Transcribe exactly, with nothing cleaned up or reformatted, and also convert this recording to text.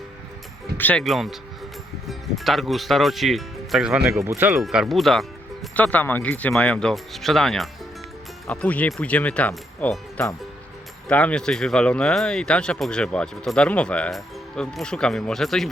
Przegląd targu staroci, tak zwanego bucelu, karbuda. Co tam Anglicy mają do sprzedania. A później pójdziemy tam. O, tam. Tam jest coś wywalone i tam trzeba pogrzebać, bo to darmowe. To poszukamy, może coś.